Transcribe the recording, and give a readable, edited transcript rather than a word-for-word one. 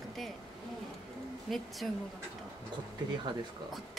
くて、めっちゃうまかった。こってり派ですか？こって。